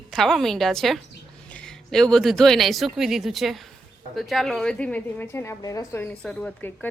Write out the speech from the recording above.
થવા માંડ્યા છે. એવું બધું ધોઈને અહીં સૂકવી દીધું છે. તો ચાલો, હવે ધીમે ધીમે છે ને આપણે રસોઈની શરૂઆત કંઈક.